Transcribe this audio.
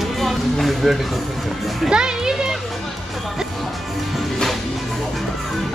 Really good picture. Don't eat it.